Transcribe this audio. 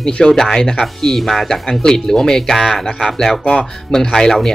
Initial Dive นะครับที่มาจากอังกฤษหรือว่าอเมริกานะครับแล้วก็เมืองไทยเราเนี่ย